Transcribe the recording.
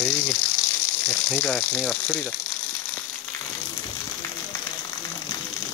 یخني ده، یخني راکړې ده.